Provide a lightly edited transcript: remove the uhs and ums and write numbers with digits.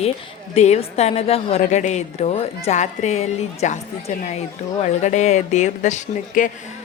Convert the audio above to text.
ದೇವಸ್ಥಾನದ ಹೊರಗಡೆ ಇದ್ದರು. ಜಾತ್ರೆಯಲ್ಲಿ ಜಾಸ್ತಿ ಜನ ಇದ್ದರು. ಒಳಗಡೆ ದೇವ್ರ ದರ್ಶನಕ್ಕೆ.